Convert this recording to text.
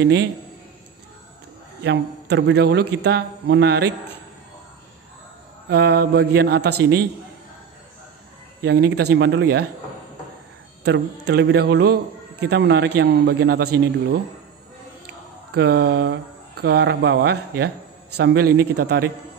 Ini yang terlebih dahulu kita menarik bagian atas ini. Yang ini kita simpan dulu ya. Terlebih dahulu kita menarik yang bagian atas ini dulu ke arah bawah ya, sambil ini kita tarik.